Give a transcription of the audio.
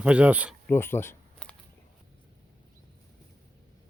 Yapacağız dostlar.